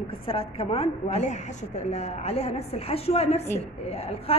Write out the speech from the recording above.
مكسرات كمان، وعليها حشوة، عليها نفس الحشوة نفس الخال.